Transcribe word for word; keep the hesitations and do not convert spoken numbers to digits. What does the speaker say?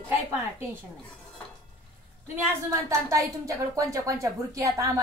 काही पहा टेन्शन नाही. तुम्ही अजून म्हणता, ताई, तुमच्याकडे कोणत्या कोणत्या भुरकी आता आम्हाला.